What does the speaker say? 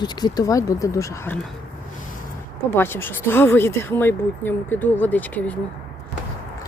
Будуть квітувати, буде дуже гарно. Побачимо, що з того вийде в майбутньому. Піду водички візьму.